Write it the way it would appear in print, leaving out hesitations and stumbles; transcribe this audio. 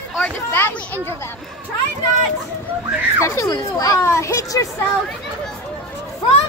Or just badly injure them. Try not Especially when it's wet. Hit yourself from